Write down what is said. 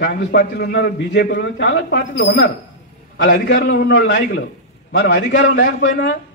కాంగ్రెస్ పార్టీలు ఉన్నారు, బీజేపీలో ఉన్నారు, చాలా పార్టీలు ఉన్నారు. వాళ్ళ అధికారంలో ఉన్న వాళ్ళ నాయకులు. మనం అధికారం లేకపోయినా.